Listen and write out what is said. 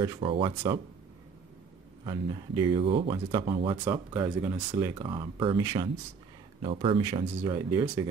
Search for WhatsApp, and there you go. Once you tap on WhatsApp, guys, you're gonna select permissions. Now permissions is right there, so you